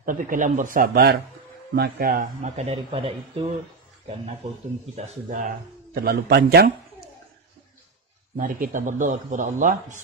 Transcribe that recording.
Tapi kalian bersabar. Maka daripada itu, karena kultum kita sudah terlalu panjang, mari kita berdoa kepada Allah.